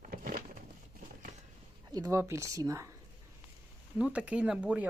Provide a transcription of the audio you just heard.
І два апельсина. Ну, такий набор я.